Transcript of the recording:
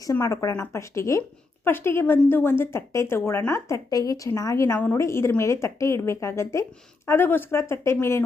ಮಾಡ್ಕೊಳ್ಳೋಣ. ಫಸ್ಟಿಗೆ ಬಂದು ಒಂದು ತಟ್ಟೆ ತಗೊಳ್ಳೋಣ. ತಟ್ಟೆಗೆ ಚೆನ್ನಾಗಿ ನಾವು ನೋಡಿ ಇದ್ರ ಮೇಲೆ ತಟ್ಟೆ ಇಡಬೇಕಾಗತ್ತೆ. ಅದಕ್ಕೋಸ್ಕರ ತಟ್ಟೆ ಮೇಲೆ.